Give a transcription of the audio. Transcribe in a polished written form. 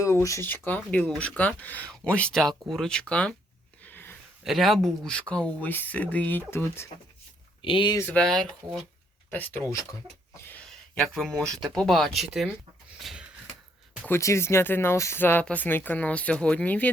Білушечка, білушка. Ось ця курочка. Рябушка ось сидить тут. І зверху пеструшка. Як ви можете побачити. Хотів зняти на запасний канал сьогодні.